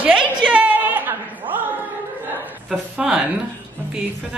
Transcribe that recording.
JJ, I'm wrong. The fun would be for